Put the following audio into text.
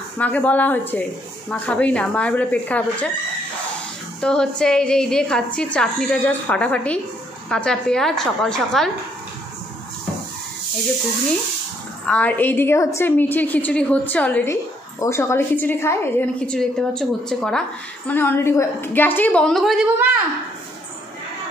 মাকে বলা হচ্ছে, মা খাবেই না, মায়ের বলে পেট খারাপ হচ্ছে। তো হচ্ছে এই যে এই দিয়ে খাচ্ছি, চাটনিটা জাস্ট ফাটাফাটি, কাঁচা পেঁয়াজ সকাল সকাল, এই যে ঘুগনি। আর এইদিকে হচ্ছে মিঠির খিচুড়ি হচ্ছে অলরেডি, ও সকালে খিচুড়ি খায়। এই যেখানে খিচুড়ি দেখতে পাচ্ছ হচ্ছে করা, মানে অলরেডি হয়ে। গ্যাসটা কি বন্ধ করে দিব মা?